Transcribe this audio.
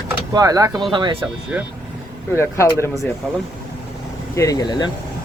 Bu hala kımıldamaya çalışıyor. Böyle kaldırımızı yapalım. Geri gelelim.